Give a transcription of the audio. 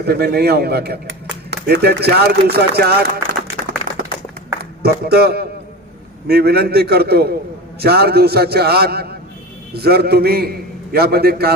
पे मैं नहीं आऊंगा क्या? येत्या 4 दिवसाच्या आत फक्त मी विनंती करतो, 4 दिवसाच्या आत जर तुम्ही यामध्ये.